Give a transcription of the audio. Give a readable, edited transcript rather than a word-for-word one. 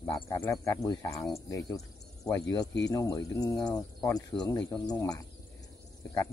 Bác cắt là cắt buổi sáng để cho quả dưa khi nó mới đứng con sướng để cho nó mát. Cắt.